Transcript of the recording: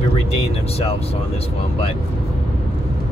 Redeem themselves on this one, but.